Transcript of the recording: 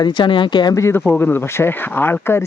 തനിച്ചാണ് ഞാൻ ക്യാമ്പ് ചെയ്ത് പോകുന്നത്. പക്ഷേ ആൾക്കാർ